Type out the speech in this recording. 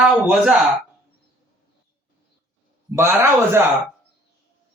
वजा 12 वजा.